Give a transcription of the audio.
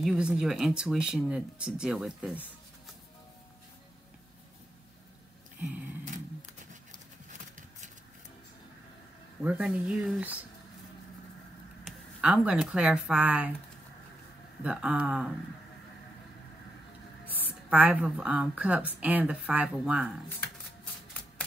Using your intuition to deal with this. And we're going to use, I'm going to clarify the Five of Cups and the Five of Wands.